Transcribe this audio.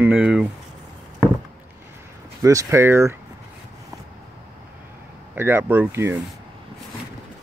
New. This pair I got broke in.